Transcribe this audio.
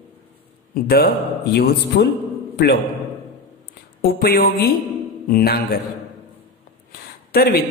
The useful plough, उपयोगी नांगर. तर.